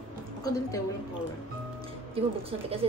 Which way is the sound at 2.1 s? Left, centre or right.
Centre.